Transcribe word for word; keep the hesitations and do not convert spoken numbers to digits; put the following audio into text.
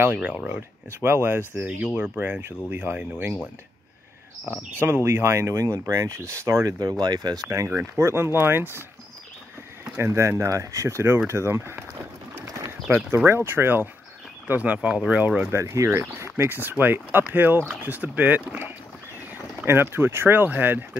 Valley Railroad, as well as the Euler branch of the Lehigh and New England. Um, some of the Lehigh and New England branches started their life as Bangor and Portland lines and then uh, shifted over to them. But the rail trail does not follow the railroad bed here. It makes its way uphill just a bit and up to a trailhead.